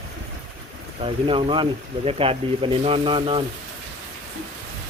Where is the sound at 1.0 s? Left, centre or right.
Right.